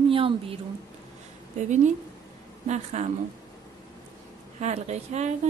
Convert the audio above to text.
میام بیرون. ببینید نخمو حلقه کردم.